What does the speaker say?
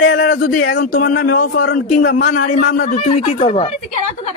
যদি এখন তোমার নামে অপহরণ কিংবা মানহানি মামলা দেয়, তুমি কি করবা?